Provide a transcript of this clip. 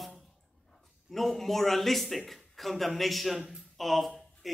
No moralistic condemnation of